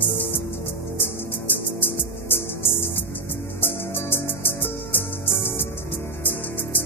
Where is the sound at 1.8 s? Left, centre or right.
Left.